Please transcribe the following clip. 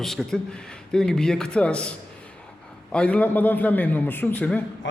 Motosikletin. Dediğim gibi yakıtı az. Aydınlatmadan falan memnun musun Semih?